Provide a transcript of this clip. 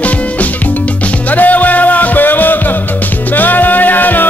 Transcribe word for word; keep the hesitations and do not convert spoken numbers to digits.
Tade wewa kwe moka. Me wala ya.